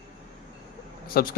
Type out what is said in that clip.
Subscribe.